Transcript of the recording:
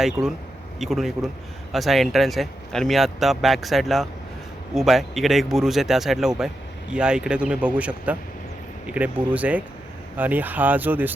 इकडून इकडून इकडून असा एंट्रन्स आहे आणि मी आत्ता बॅक साईडला उभा आहे. इकडे एक बुरुज आहे, त्या साईडला उभा आहे. या इकडे तुम्ही बघू शकता, इकडे बुरुज आहे एक आणि हा जो दिसतो.